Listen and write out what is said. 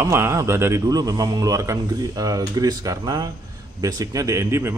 Lama, udah dari dulu memang mengeluarkan grease karena basicnya DND memang.